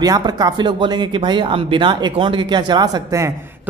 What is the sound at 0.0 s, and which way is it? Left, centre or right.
Speech, right.